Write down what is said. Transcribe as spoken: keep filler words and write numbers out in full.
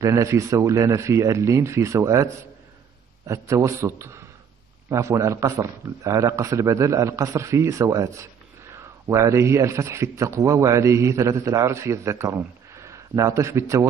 لنا في سو لنا في اللين في سوءات التوسط، عفوا القصر، على قصر البدل القصر في سوءات، وعليه الفتح في التقوى، وعليه ثلاثة العارض في يذكرون. نعطف بالتوسط.